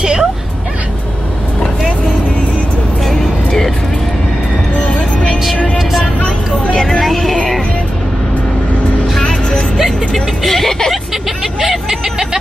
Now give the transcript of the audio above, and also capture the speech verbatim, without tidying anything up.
Two? Yeah. Do it for me. Make sure it doesn't go Get in my hair.